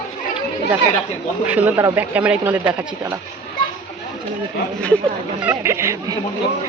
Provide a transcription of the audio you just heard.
দেখো খুব সুন্দর, দাঁড়াও ব্যাক ক্যামেরায় তোমাদের দেখাচ্ছি, তারা।